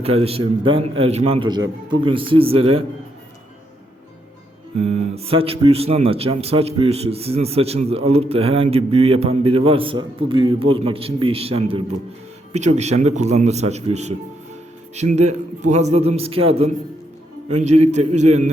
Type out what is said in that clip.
Kardeşlerim, ben Ercüment Hoca. Bugün sizlere saç büyüsünü anlatacağım. Saç büyüsü, sizin saçınızı alıp da herhangi bir büyü yapan biri varsa bu büyüyü bozmak için bir işlemdir bu. Birçok işlemde kullanılır saç büyüsü. Şimdi bu hazırladığımız kağıdın öncelikle üzerine